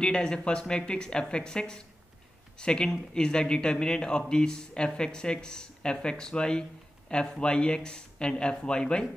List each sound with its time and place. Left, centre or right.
0.0 s speech: centre